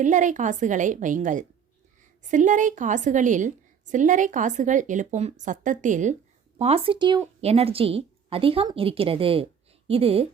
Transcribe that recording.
சில்லறை காசுகளை வையுங்கள். சில்லறை காசுகள் எழுப்பும் சத்தத்தில் பாசிட்டிவ் எனர்ஜி அதிகம் இருக்கிறது. இது.